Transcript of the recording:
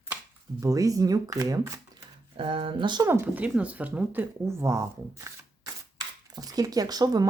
Близнюки. На що вам потрібно звернути увагу? Оскільки, якщо ви